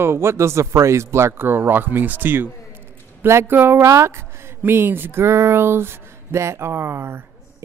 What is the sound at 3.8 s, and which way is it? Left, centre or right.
Speech, right.